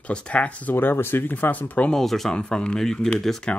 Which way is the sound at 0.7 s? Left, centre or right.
Left.